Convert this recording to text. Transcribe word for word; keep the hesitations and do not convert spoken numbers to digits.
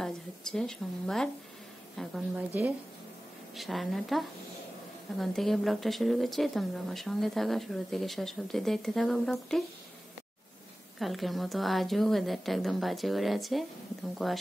আজ হচ্ছে সোমবার, এখন বাজে সাড়ে নটা। এখন থেকে ব্লগটা শুরু করছি, তোমরা আমার সঙ্গে থাকা, শুরু থেকে শেষ অবধি দেখতে থাকো ব্লগটি। কালকের মতো আজও ওয়েদারটা একদম বাজে করে আছে, একদম কুয়াশা।